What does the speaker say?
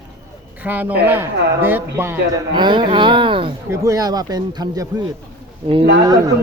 Canola Date Bar คือพูดง่ายๆว่าเป็นธัญพืช อืม